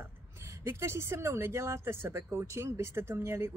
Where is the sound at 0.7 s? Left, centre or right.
Right.